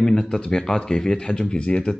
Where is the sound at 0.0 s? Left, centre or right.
Centre.